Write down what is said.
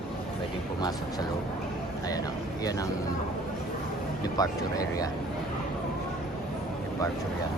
Pwedeng pumasok sa loob. Ayan o. Yan ang departure area. Departure yan.